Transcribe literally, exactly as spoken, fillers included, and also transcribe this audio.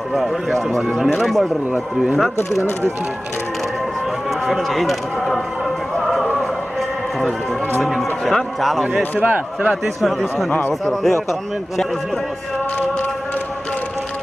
వాళ్ళు నిలబడరు రాత్రి వెనక్కి వెనక్కి తెచ్చి. శివ శివ తీసుకోండి తీసుకోండి. ఓకే.